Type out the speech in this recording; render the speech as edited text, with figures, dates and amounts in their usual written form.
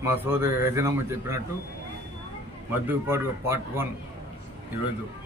మా సోదరి రజనమ్మ చెప్పినట్టు మద్దుపాడు పార్ట్ 1 ఈరోజు.